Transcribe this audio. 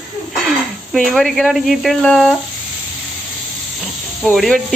മീൻ പൊരിക്കൽ തുടങ്ങിയിട്ടുള്ളൂ. പൊടി വെട്ടി.